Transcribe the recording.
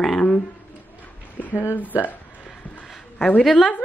Because I waited last